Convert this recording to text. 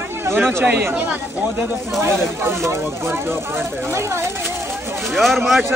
दोनों चाहिए वो दे दो। अल्लाह अकबर, क्या प्रिंट है यार माशाअल्लाह।